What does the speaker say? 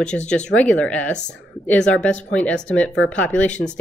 Which is just regular S, is our best point estimate for a population.